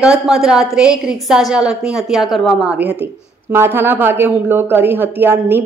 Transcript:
ગત મધરાત્રે એક રિક્ષા ચાલકની હત્યા કરવામાં આવી હતી. માથાના ભાગે હુમલો કરી હત્યા.